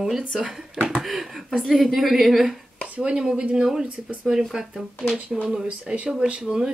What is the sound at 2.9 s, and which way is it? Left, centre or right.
Speech, right.